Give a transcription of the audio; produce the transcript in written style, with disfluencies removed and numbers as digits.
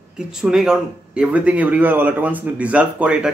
কিচ্ছু নেই, কারণ Everything Everywhere All at Once কিন্তু ডিজার্ভ করে এটা।